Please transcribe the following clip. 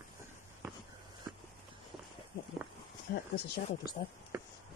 There's a shadow just there.